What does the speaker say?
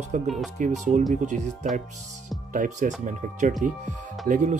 उसकी सोल भी कुछ इसी टाइप से ऐसी मैन्युफैक्चर्ड थी, लेकिन।